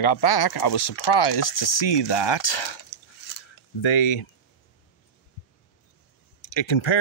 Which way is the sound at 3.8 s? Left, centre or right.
Left.